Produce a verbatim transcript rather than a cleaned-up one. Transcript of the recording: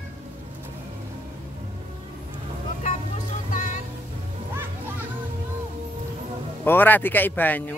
Ora dikai banyu.